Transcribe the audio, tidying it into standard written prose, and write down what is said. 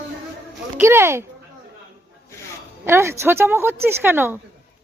কিরে ছোচামো করছিস কেন?